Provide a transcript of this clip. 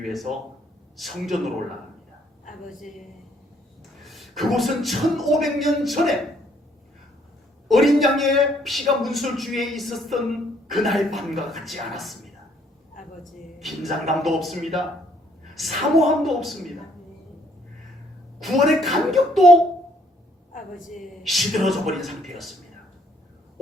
위해서 성전으로 올라갑니다. 아버지. 그곳은 1500년 전에 어린 양의 피가 문설주에 있었던 그날 밤과 같지 않았습니다. 아버지. 긴장감도 없습니다. 사모함도 없습니다. 구원의 감격도 아버지. 시들어져 버린 상태였습니다.